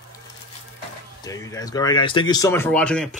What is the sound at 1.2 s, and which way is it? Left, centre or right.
Speech, centre.